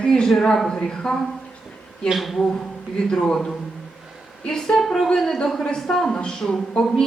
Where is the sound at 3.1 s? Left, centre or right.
Centre.